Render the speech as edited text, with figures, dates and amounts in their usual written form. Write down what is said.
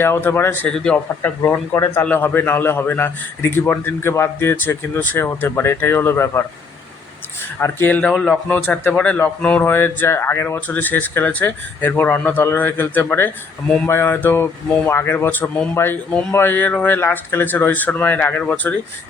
হতে পারে। সে যদি অফারটা গ্রহণ করে তাহলে হবে, নাহলে হবে না। রিকি পন্টিংকে বাদ দিয়েছে, কিন্তু সে হতে পারে, এটাই হলো ব্যাপার। আর কেএল রাহুল লখনৌ ছাড়তে পারে, লখনৌর হয়ে যা আগের বছরই শেষ খেলেছে, এরপর অন্য দলের হয়ে খেলতে পারে। মুম্বাই হয়তো আগের বছর মুম্বাইয়ের হয়ে লাস্ট খেলেছে রোহিত শর্মা এর আগের বছরই।